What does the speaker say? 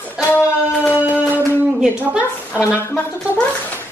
Hier Toppers, aber nachgemachte Toppers.